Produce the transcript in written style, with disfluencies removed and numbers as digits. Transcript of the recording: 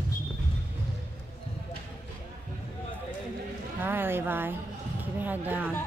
All right, Levi. Keep your head down.